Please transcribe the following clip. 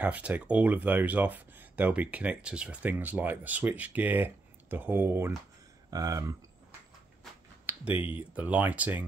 Have to take all of those off. There'll be connectors for things like the switchgear, the horn, the lighting.